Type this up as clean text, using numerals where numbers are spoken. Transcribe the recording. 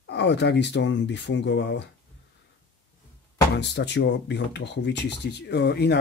Ale takisto on by fungoval. Len stačilo by ho trochu vyčistiť. Inak.